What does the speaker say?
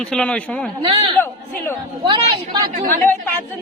ছিল না ওই সময়? না, ছিল। ওরাই পাঁচজন। মানে ওই পাঁচজন।